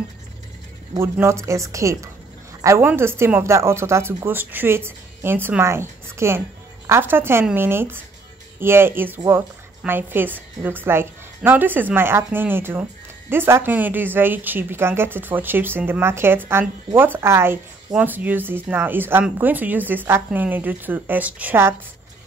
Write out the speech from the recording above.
Would not escape. I want the steam of that hot water to go straight into my skin. After 10 minutes, here is what my face looks like. Now this is my acne needle. This acne needle is very cheap. You can get it for cheap in the market. And what I want to use this now is I'm going to use this acne needle to extract